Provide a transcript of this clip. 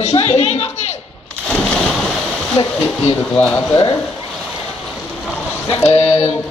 Zoekt even een plekje in het water. En